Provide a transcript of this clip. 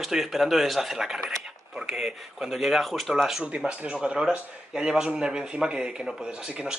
Estoy esperando es hacer la carrera ya, porque cuando llega justo las últimas 3 o 4 horas ya llevas un nervio encima que no puedes, así que nos